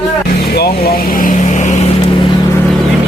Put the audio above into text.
ลองลอง